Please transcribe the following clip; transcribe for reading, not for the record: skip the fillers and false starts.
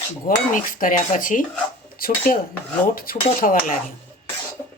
ગોળ મિક્સ કર્યા પછી લોટ છૂટો થવા લાગ્યો.